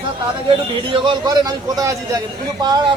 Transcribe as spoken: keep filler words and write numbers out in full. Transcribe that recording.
তাদেরকে একটু video call করেন, আমি কোথায় আছি দেখেন। কোনো পাহাড়।